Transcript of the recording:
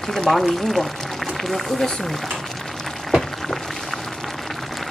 되게 많이 익은 것 같아요. 불을 끄겠습니다.